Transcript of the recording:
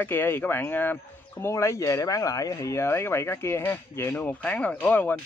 Cá kia thì các bạn có muốn lấy về để bán lại thì lấy cái bầy cá kia ha, về nuôi một tháng thôi. Ủa quên.